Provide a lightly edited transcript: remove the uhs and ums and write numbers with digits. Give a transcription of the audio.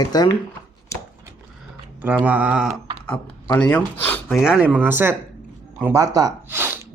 Item para ano nyo, mga mga set pang bata.